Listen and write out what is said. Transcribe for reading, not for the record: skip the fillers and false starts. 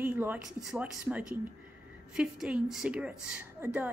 It's like smoking 15 cigarettes a day.